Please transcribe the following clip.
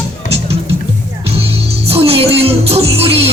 손에 든 촛불이.